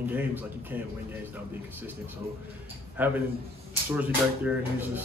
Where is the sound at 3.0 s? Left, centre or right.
Centre.